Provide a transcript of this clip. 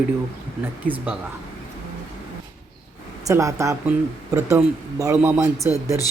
Video नक्कीच बघा. चला आता आपण प्रथम बाळूमामांचं दर्शन.